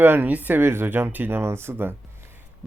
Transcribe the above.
Vermeyi severiz hocam Tielemans'ı da.